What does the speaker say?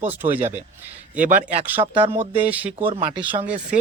হয়ে যাবে। এবার এক সপ্তাহের মধ্যে শিকড় মাটির সঙ্গে সেট।